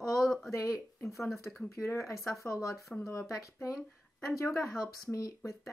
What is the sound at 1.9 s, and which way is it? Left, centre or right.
A woman's voice, left.